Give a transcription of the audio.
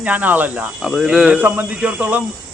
ഞാൻ ആളല്ല. എന്നെ സംബന്ധിച്ചിടത്തോളം.